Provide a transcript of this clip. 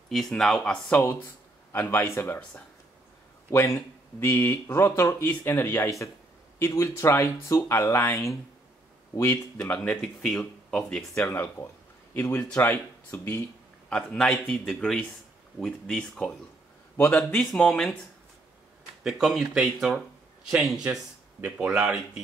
is now a south and vice versa. When the rotor is energized, it will try to align with the magnetic field of the external coil. It will try to be at 90 degrees with this coil. But at this moment, the commutator changes the polarity.